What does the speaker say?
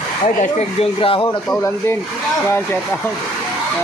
Ay, guys, kay John Graho, nagpaulan din. Yan, shout out.